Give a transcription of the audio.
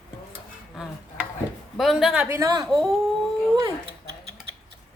เบิ่งเด้อค่ะพี่น้อง โอ้ย